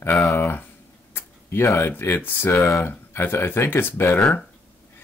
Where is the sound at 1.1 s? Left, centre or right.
Left.